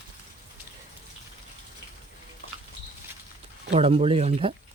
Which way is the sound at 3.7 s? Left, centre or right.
Right.